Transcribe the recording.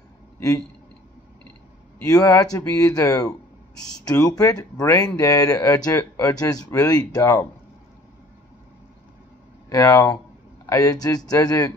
You have to be either stupid, brain dead, or just really dumb. You know, it just doesn't.